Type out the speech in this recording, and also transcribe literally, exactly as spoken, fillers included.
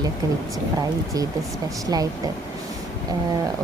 ഒക്കെ വെച്ച് ഫ്രൈ ചെയ്ത് സ്പെഷ്യലായിട്ട്.